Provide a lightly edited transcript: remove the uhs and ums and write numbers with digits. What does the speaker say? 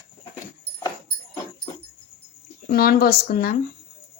నూనె పోసుకుందాం.